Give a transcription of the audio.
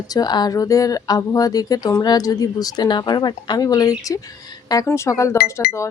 আর রোদের আবহাওয়া দেখে তোমরা যদি বুঝতে না পারো, বাট আমি বলে দিচ্ছি এখন সকাল 10টা 10।